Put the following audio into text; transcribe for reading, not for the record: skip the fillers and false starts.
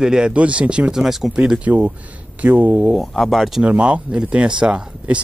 Ele é 12 centímetros mais comprido que o Abarth normal. Ele tem esse